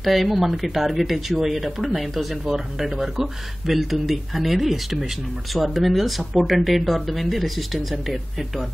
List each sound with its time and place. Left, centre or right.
0.0 s speech: centre